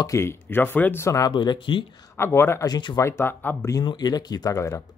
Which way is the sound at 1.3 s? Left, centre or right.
Left.